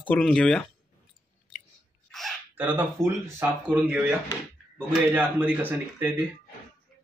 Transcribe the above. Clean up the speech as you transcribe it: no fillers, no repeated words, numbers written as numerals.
करून घेऊया. तर आता फुल साफ करून घेऊया, बघूया याच्या आतमध्ये कसं निघतंय ते.